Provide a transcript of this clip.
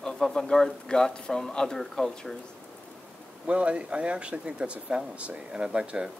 of avant-garde got from other cultures? Well, I actually think that's a fallacy, and I'd like to